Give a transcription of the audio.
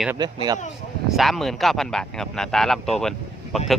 ครับเด้อนี่ครับ39,000 บาทนะครับหน้าตาลำโตเพิ่นบักเทิก